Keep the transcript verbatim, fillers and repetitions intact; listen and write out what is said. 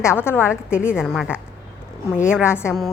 అంటే అవతల వాళ్ళకి తెలియదు అనమాట ఏం రాసాము.